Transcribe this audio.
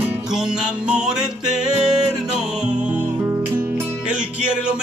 Con amor eterno, Él quiere lo